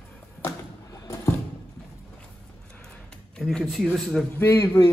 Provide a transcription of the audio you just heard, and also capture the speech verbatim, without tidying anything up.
And you can see this is a very, very